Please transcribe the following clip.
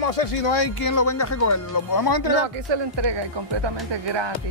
A hacer si no hay quien lo venga a recoger? ¿Lo podemos entregar? No, aquí se le entrega y completamente gratis.